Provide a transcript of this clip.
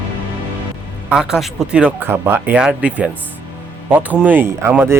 আকাশ প্রতিরক্ষা বা air defence. প্রথমেই আমাদের।